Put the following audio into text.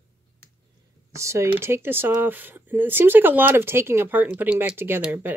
So you take this off, and it seems like a lot of taking apart and putting back together, but